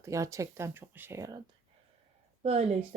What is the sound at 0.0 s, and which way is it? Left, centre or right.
Speech, right.